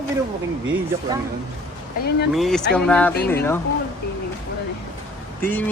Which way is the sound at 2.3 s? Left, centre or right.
Centre.